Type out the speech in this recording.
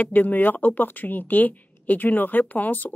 De meilleures opportunités et d'une réponse.